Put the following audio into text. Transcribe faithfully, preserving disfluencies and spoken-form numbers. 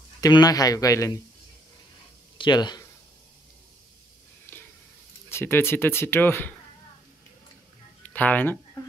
तिमीले नखाएको कहिले नि? के होला? छिटो छिटो छिटो। थाहा भएन।